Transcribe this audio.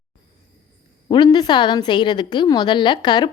உளுந்து சாதம் செய்கிறதுக்கு முதல்ல கருப்பு